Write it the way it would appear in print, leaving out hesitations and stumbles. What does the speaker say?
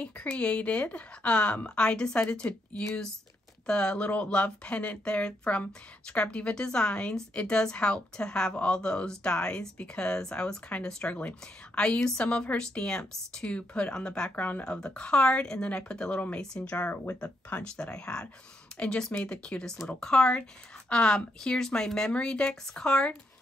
Created, I decided to use the little love pennant there from Scrapdiva Designs. It does help to have all those dies because I was kind of struggling. I used some of her stamps to put on the background of the card, and then I put the little mason jar with the punch that I had and just made the cutest little card. Here's my Memory Dex card.